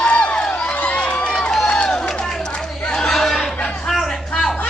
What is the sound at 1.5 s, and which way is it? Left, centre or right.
Run, centre.